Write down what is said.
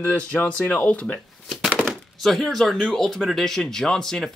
This John Cena Ultimate. So here's our new Ultimate Edition John Cena.